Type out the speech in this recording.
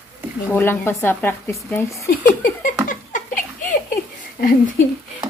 Kulang pa sa practice, guys. Hindi.